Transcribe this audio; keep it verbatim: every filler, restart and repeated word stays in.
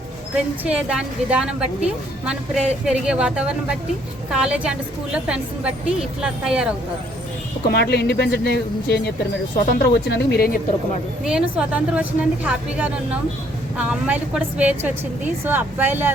పెంచే దాని విధానం బట్టి, మనం ప్రే- పెరిగే వాతావరణం బట్టి, కాలేజ్ అండ్ స్కూల్లో ఫ్రెండ్స్ని బట్టి ఇట్లా తయారవుతారు. ఒక మాటలో ఇండిపెండెన్స్ డే గురించి ఏం చెప్తారు మీరు? స్వతంత్రం వచ్చినందుకు మీరు ఏం చెప్తారు ఒక మాటలో? నేను స్వతంత్రం వచ్చినందుకు హ్యాపీగానే ఉన్నాం. ఆ అమ్మాయిలకు కూడా స్వేచ్ఛ వచ్చింది. సో అబ్బాయిల.